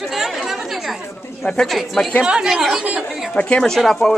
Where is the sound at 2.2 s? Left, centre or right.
Centre.